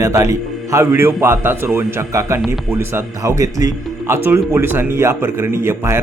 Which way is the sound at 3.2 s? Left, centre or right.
Right.